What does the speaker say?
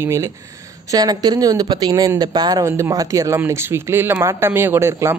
Female. So எனக்கு தெரிஞ்சு வந்து பார்த்தீங்கன்னா இந்த பேரை வந்து மாற்றிடலாம் நெக்ஸ்ட் வீக்கில், இல்லை மாட்டாமையே கூட இருக்கலாம்.